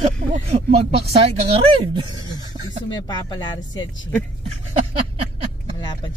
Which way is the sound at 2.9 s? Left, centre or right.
Centre.